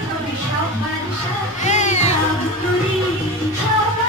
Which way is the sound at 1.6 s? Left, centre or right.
Centre.